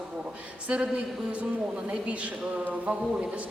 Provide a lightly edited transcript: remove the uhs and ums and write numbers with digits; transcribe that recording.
Собору. Серед них, безумовно, найбільш вагомі.